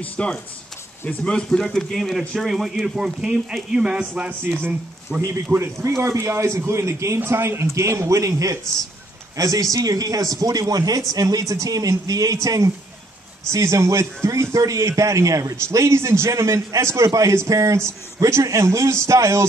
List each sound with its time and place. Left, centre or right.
0.0 s speech: left; by 4.1 s centre
5.2 s a man's voice: right
13.5 s a man's voice: right